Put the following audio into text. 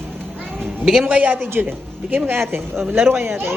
Bigay mo kay Ate Juliet. Bigay mo kay Ate. Oh, laro kay Ate.